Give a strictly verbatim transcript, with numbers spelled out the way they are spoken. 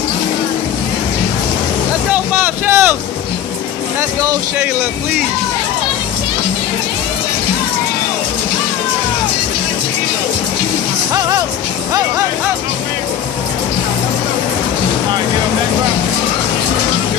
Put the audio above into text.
Let's go, Five Shells. Let's go, Shayla, please. Ho, ho, ho, ho, ho. All right, get up back.